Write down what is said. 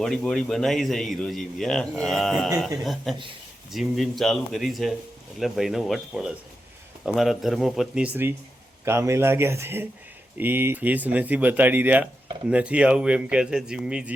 Body body બનાવી છે hero જેવી. હા, જીમ બીમ ચાલુ કરી છે એટલે ભાઈનો વટ પડે છે. અમારા ધર્મપત્ની શ્રી કામે લાગ્યા છે. એ ફેસ નથી બતાડી રહ્યા, નથી આવું એમ કે છે જીમ્મી.